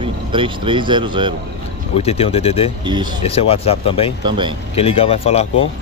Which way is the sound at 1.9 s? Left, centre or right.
Centre.